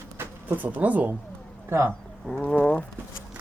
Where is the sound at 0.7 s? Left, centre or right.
Right.